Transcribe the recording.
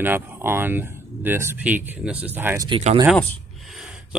Up on this peak, and this is the highest peak on the house. So.